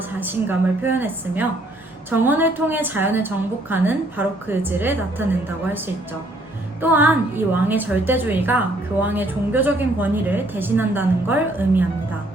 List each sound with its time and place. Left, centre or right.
0.2 s a woman's voice: centre
6.8 s a woman's voice: centre